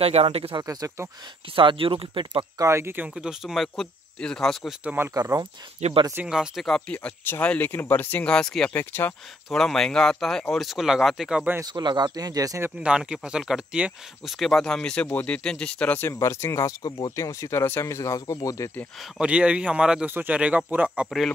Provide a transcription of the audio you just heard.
Guarantee के साथ कह सकता हूँ कि 7-0 की फेट पक्का आएगी, क्योंकि दोस्तों मैं खुद इस घास को इस्तेमाल कर रहा हूँ। ये बरसिंग घास से काफ़ी अच्छा है, लेकिन बरसिंग घास की अपेक्षा थोड़ा महंगा आता है। और इसको लगाते कब हैं? इसको लगाते हैं जैसे ही अपनी धान की फसल कटती है उसके बाद हम इसे बो देते हैं। जिस तरह से बरसिंग घास को बोते हैं उसी तरह से हम इस घास को बो देते हैं। और ये अभी हमारा दोस्तों चलेगा पूरा अप्रैल।